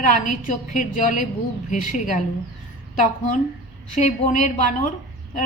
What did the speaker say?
রানীর চোখের জলে বুক ভেসে গেল। তখন সেই বনের বানর।